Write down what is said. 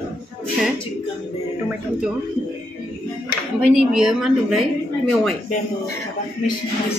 हो, टमेट'। ओमफ्राय नैबेयो मा होनदोंमोनलाय? मेवाइ।